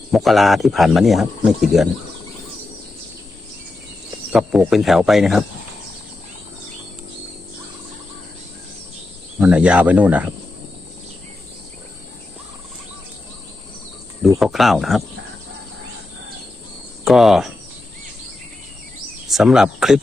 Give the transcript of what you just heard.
มกราที่ผ่านมาเนี่ยครับ ไม่กี่เดือน ก็ปลูกเป็นแถวไปนะครับ มันยาวไปนู่นนะครับ ดูคร่าวๆนะครับ ก็ สำหรับคลิป